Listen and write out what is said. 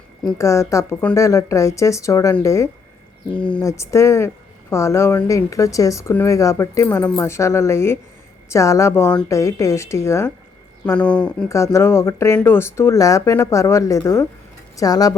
ఇంకా తప్పకుండా ఇలా ట్రై చేసి చూడండి. నచ్చితే ఫాలో అవ్వండి. ఇంట్లో చేసుకున్నవే కాబట్టి మనం మసాలాలు అవి చాలా బాగుంటాయి టేస్టీగా. మనం ఇంకా అందులో ఒకటి రెండు వస్తువులు లేకపోయినా పర్వాలేదు, చాలా.